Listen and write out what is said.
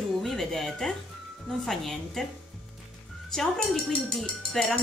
Grumi, vedete, non fa niente. Siamo pronti quindi per